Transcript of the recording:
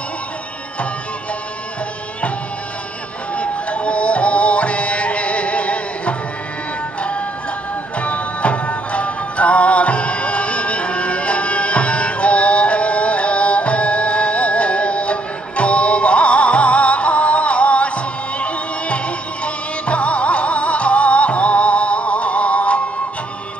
俺旅を伸ばした。